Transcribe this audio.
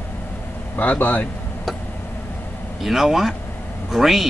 Bye-bye. You know what? Green.